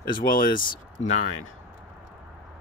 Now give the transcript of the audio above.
as well as 9.